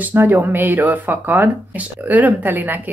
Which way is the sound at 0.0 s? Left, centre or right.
Right.